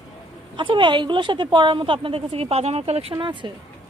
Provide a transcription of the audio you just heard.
আচ্ছা ভাইয়া, এগুলোর সাথে পরার মতো আপনাদের কাছে কি পাজামার কালেকশন আছে?